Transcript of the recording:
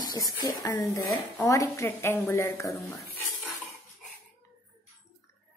इसके अंदर और एक रेक्टेंगुलर करूंगा।